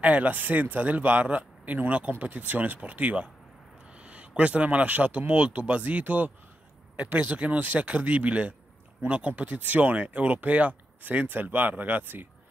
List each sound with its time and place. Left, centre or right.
0.0 s speech: right